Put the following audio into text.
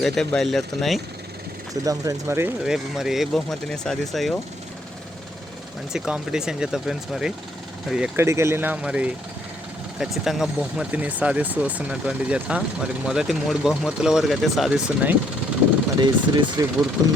అయితే బయలుదేరుతున్నాయి. చూద్దాం ఫ్రెండ్స్, మరి రేపు మరి ఏ బహుమతిని సాధిస్తాయో. మంచి కాంపిటీషన్ జత ఫ్రెండ్స్. మరి మరి ఎక్కడికి వెళ్ళినా మరి ఖచ్చితంగా బహుమతిని సాధిస్తూ వస్తున్నటువంటి జత. మరి మొదటి 3 బహుమతుల వరకు అయితే సాధిస్తున్నాయి. మరి శ్రీ శ్రీ ఉరుకుంద.